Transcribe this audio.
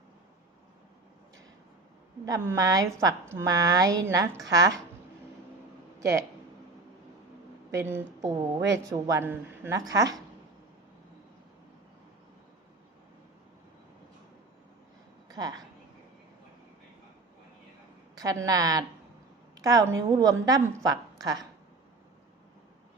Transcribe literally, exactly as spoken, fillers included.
ด้ามไม้ฝักไม้นะคะ แจะ เป็นปู่เวสสุวรรณนะคะ ค่ะ ขนาด เก้านิ้วรวมด้ามฝักค่ะ